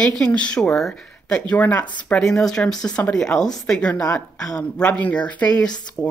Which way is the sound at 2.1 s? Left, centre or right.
Centre.